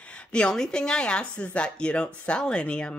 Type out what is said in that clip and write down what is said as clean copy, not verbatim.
The only thing I ask is that you don't sell any of